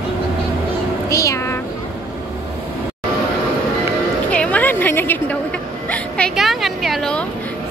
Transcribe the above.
Iya. Kayak mananya gendongnya? Pegangan dia loh.